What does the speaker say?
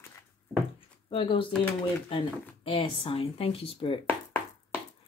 Virgo's dealing with an air sign. Thank you, Spirit.